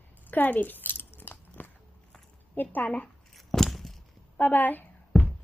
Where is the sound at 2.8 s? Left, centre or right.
Left.